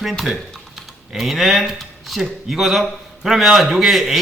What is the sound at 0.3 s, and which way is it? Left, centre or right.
Speech, centre.